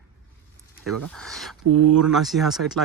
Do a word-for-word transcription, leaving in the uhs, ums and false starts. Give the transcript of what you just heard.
हे बघा, पूर्ण अशी ह्या साईडला.